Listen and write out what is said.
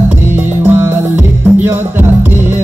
Dadi wali ya dadi.